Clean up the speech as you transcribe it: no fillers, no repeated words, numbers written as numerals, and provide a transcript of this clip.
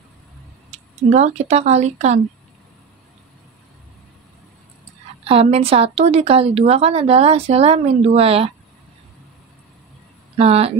Tinggal kita kalikan. Min 1 dikali 2 kan adalah hasilnya min 2 ya. Nah,